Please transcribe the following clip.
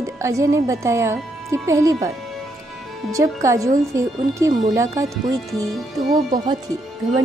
अजय ने बताया कि पहली बार जब काजोल से उनकी मुलाकात हुई थी तो वो बहुत ही घमंडी।